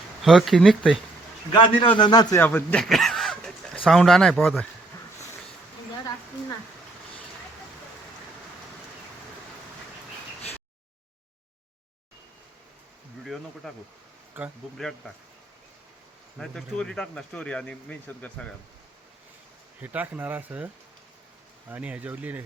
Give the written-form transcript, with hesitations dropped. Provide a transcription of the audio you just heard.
हो की निघतंय. गाणी लावून नाचूया आपण. साऊंड आणाय पोहता. जड असतील ना. व्हिडिओ नको टाकू. का? बुमऱ्यात टाक, नाही तर स्टोरी टाक ना, स्टोरी आणि मेन्शन कर सगळ्यांना. हे टाकणार असं आणि ह्याच्यावर लिहिले.